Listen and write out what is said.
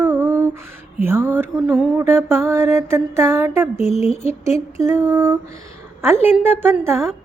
ಯಾರು ನೋಡಬಾರದಂತ ಡಬ್ಬಿಲಿ ಇಟ್ಟಿದ್ಲು. ಅಲ್ಲಿಂದ ಬಂದ.